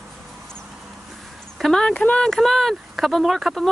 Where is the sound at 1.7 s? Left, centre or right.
Centre.